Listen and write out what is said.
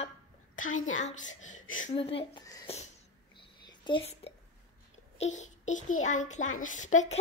Keine Angst, schwimmen. Ich gehe ein kleines Becken.